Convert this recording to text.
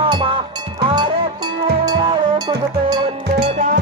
आरती ओवाळू तुझ.